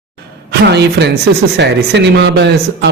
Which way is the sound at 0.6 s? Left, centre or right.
Right.